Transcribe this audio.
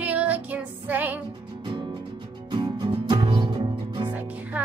You look insane. 'Cause I can't.